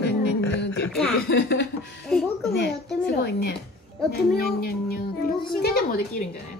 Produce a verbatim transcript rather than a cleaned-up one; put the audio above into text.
ぬんぬんって言って。僕もやってみる。すごいね。やってみよう。手でもできるんじゃない？